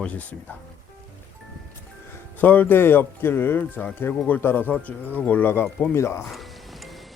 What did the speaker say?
멋있습니다. 서울대 옆길, 자, 계곡을 따라서 쭉 올라가 봅니다.